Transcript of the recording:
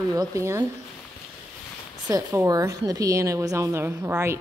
Grew up in, except for the piano was on the right.